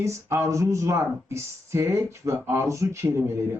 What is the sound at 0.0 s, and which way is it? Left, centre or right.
Speech, right.